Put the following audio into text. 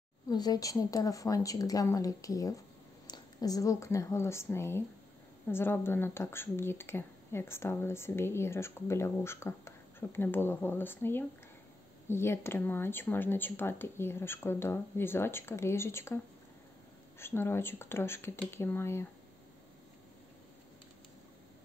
Музичний телефончик для малюків. Звук не голосний. Зроблено так, щоб дітки, як ставили собі іграшку біля вушка, щоб не було голосно їм. Є тримач, можна чіпати іграшку до візочка, ліжечка. Шнурочок трошки такий має.